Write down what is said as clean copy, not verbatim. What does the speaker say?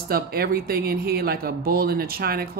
Up everything in here like a bull in a china closet.